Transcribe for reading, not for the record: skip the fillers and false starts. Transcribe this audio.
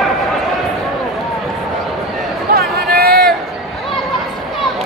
Come on, Hunter!